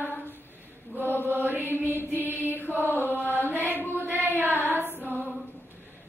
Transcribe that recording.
Govori mi tiho, al nek bude jasno.